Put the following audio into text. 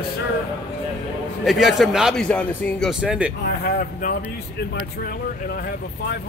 Sir. If you had some knobbies on the scene, go send it. I have knobbies in my trailer, and I have a 500.